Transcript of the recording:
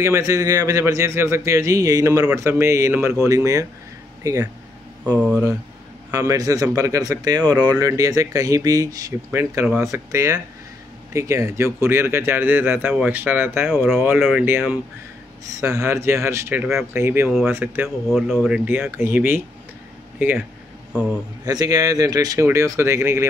Message करके आप इसे परचेज़ कर सकते हो जी। यही नंबर व्हाट्सएप में है, यही नंबर कॉलिंग में है, ठीक है। और आप मेरे से संपर्क कर सकते हैं और ऑल इंडिया से कहीं भी शिपमेंट करवा सकते हैं, ठीक है। जो कुरियर का चार्जेस रहता है वो एक्स्ट्रा रहता है और ऑल ओवर इंडिया हम हर स्टेट में आप कहीं भी मंगवा सकते हो, ऑल ओवर इंडिया कहीं भी, ठीक है। और ऐसे क्या है इंटरेस्टिंग वीडियोस को देखने के लिए।